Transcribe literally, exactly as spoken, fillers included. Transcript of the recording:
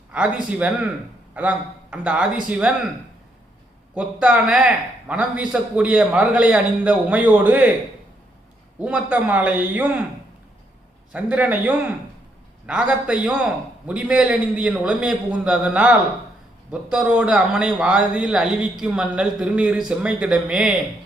ஆதிசிவன், அதான் அந்த ஆதிசிவன் கொத்தான மனம் வீசக்கூடிய மலர்களை அணிந்த உமையோடு ஊமத்த மாலையையும் சந்திரனையும் நாகத்தையும் முடிமேல் அணிந்து என் உளமே புகுந்ததனால் புத்தரோடு அம்மனை வாதில் அழிவிக்கும் மன்னல் திருநீறு செம்மை திடமே.